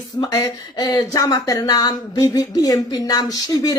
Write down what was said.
জামাতের নাম, বিএনপির নাম, শিবির।